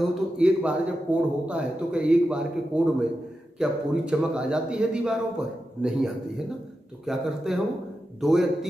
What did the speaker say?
हो तो एक बार जब कोढ़ होता है तो क्या एक बार के कोढ़ में क्या पूरी चमक आ जाती है दीवारों पर? नहीं आती है ना। तो क्या करते हैं वो 2 या